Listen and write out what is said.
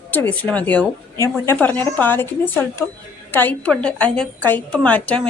Whistle മതിയാവും. ഞാൻ മുന്നേ പറഞ്ഞ പാലക്കിന് സ്വല്പം കയ്പുണ്ട്. അതിന് കയ്പ്പ് മാറ്റാൻ.